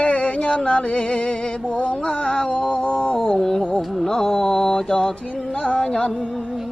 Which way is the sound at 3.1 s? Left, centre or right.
Left.